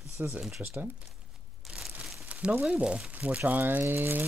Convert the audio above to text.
This is interesting. No label, which I'm